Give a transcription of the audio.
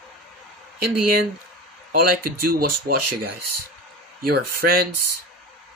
In the end, all I could do was watch you guys. You were friends.